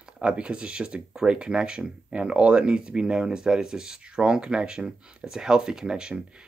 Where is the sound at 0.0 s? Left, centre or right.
Right.